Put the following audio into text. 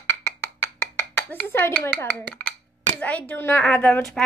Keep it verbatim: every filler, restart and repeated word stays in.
This is how I do my powder. Because I do not have that much powder.